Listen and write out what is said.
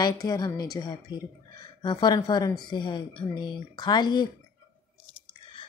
थे और हमने जो है फिर फ़ौरन फ़ौरन से है हमने खा लिए।